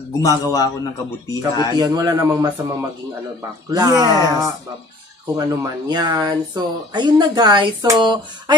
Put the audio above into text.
Gumagawa ako ng kabutihan. Kabutihan, wala namang masamang maging ano, bakla, Yes. Kung ano man yan. So, ayun na guys. So,